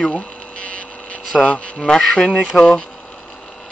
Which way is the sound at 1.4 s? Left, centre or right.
Left.